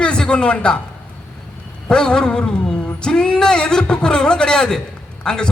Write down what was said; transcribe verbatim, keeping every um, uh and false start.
CBSE கொண்டு வந்துட்டான். ஒரு ஒரு ஒரு சின்ன எதிர்ப்பு குரல் கூட கிடையாது அங்க.